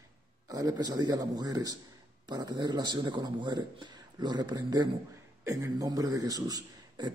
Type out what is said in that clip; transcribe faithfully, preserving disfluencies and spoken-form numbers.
A darle pesadilla a las mujeres para tener relaciones con las mujeres. Lo reprendemos en el nombre de Jesús.